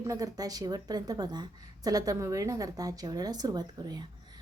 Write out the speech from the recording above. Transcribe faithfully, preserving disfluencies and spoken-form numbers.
न करता शेवटपर्यंत बघा. चला तर मग वेळ न करता आजच्या वेळेला सुरुवात करूया.